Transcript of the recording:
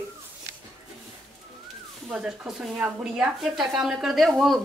Buzzer खसुनिया बुढ़िया एकटा काम नहि कर दे वो।